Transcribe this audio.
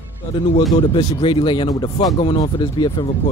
The New World Order, Bishop Grady, letting y'all know what the fuck going on for this BFN report.